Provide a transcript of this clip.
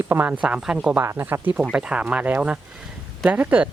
ประมาณ 3,000 กว่าบาทนะครับที่ผมไปถามมาแล้วนะ แล้วถ้าเกิด